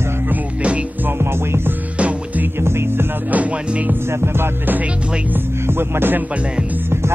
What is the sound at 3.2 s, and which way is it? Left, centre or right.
Music, right.